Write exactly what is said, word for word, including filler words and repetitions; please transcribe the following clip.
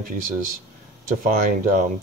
Pieces to find um,